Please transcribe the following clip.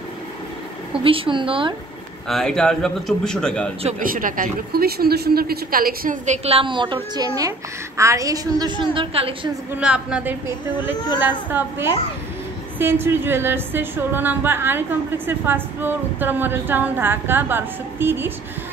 খুবই সুন্দর। এটা আসবে আপনার 2400 টাকা আসবে। 2400 টাকা আসবে। খুবই সুন্দর সুন্দর কিছু কালেকশনস দেখলাম মোটর চেনের। আর এই সুন্দর সুন্দর কালেকশনসগুলো আপনাদের পেতে হলে চলে আসতে হবে সেঞ্চুরি জুয়েলার্সের 16 নাম্বার আর্মি কমপ্লেক্সের first floor, Uttara model town, Dhaka 1230।